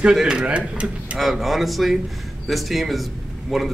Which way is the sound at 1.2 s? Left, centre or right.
Centre.